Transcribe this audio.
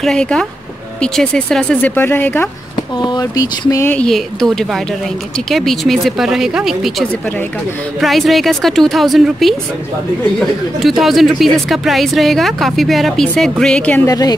रहेगा, पीछे से इस तरह से जिपर रहेगा और बीच में ये दो डिवाइडर रहेंगे, ठीक है। बीच में जिपर रहेगा, एक पीछे जिपर रहेगा। प्राइस रहेगा इसका 2000 रुपीज़, 2000 रुपीज़ इसका प्राइस रहेगा। काफ़ी प्यारा पीस है, ग्रे के अंदर रहेगा।